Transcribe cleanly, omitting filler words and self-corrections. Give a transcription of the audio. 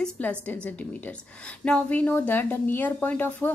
Plus 10 centimeters. Now we know that the near point of